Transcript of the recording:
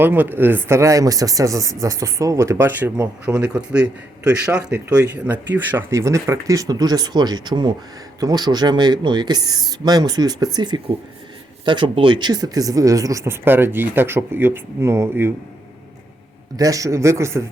Стараємося все застосовувати. Бачимо, що вони котли той шахтний, той напівшахтний, і вони практично дуже схожі. Чому? Тому що вже ми, ну, якесь маємо свою специфіку, так, щоб було і чистити зручно спереді, і так, щоб і, ну, і де ж використати.